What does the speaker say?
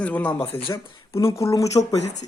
Bundan bahsedeceğim. Bunun kurulumu çok basit.